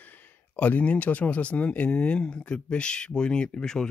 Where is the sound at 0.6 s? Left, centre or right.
Left.